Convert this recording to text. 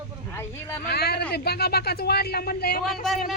हिला म्हणलं अरे ते बघा बकाच वाढला म्हणलं. दोन बारी.